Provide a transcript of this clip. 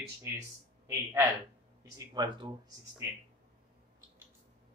Which is AL is equal to 16.